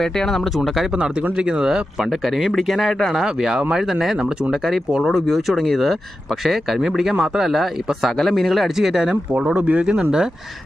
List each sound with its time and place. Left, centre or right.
0.0 s speech: centre
1.4 s speech: centre
5.0 s speech: centre
9.6 s speech: right